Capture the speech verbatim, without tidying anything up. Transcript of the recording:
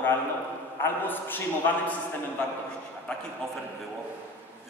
Moralną albo z przyjmowanym systemem wartości. A takich ofert było.